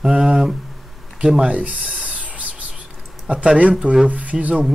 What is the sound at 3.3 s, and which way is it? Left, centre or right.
Speech, right.